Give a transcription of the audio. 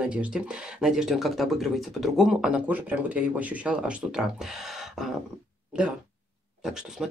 одежде. На одежде он как-то обыгрывается по-другому, а на коже прям вот я его ощущала аж с утра. Да, так что смотрите.